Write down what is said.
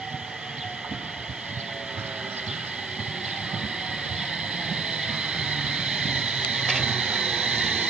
(no speech)